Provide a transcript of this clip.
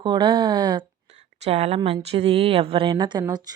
కూడా చాలా మంచిది, ఎవరైనా తినొచ్చు.